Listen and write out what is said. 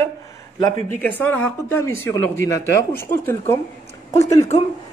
La publication راها قدامي sur l'ordinateur. واش قلت لكم؟ قلت لكم.